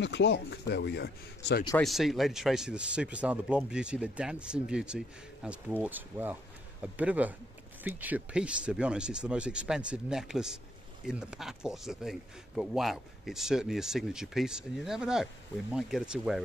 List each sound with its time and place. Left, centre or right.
0.0 s speech: left
1.8 s speech: centre